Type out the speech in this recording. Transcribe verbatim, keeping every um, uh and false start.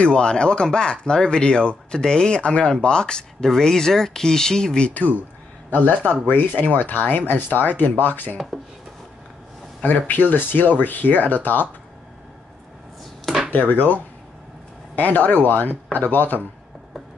Everyone, and welcome back to another video. Today I'm gonna unbox the Razer Kishi V two. Now let's not waste any more time and start the unboxing. I'm gonna peel the seal over here at the top. There we go. And the other one at the bottom.